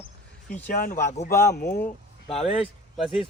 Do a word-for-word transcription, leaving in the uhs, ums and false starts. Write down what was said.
કિશન, વાઘુભા, હું, ભાવેશ, પછી.